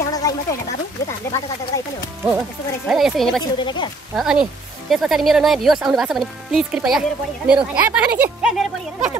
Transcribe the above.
हो होइन, यसरी हिँडेपछि। अनि त्यस पछाडि मेरो नयाँ भ्युअर्स आउनु भएको छ भने प्लिज कृपया मेरो ए पाखना के कस्तो।